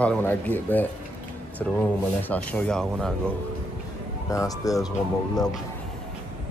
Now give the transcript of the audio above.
Probably when I get back to the room, unless I show y'all when I go downstairs one more level.